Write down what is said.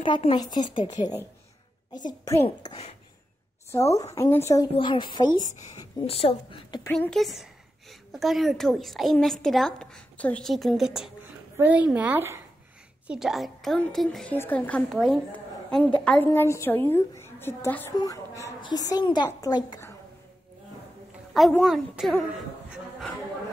Prank my sister today. I said prank. So I'm gonna show you her face. And so the prank is, look at her toys. I messed it up so she can get really mad. I don't think she's gonna complain. And I'm gonna show you. She does want. She's saying that like I want to.